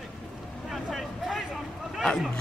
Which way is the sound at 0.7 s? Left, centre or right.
Centre.